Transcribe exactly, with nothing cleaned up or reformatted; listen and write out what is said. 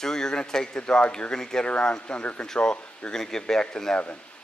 Sue, you're gonna take the dog, you're gonna get her on, under control, you're gonna give back to Nevin.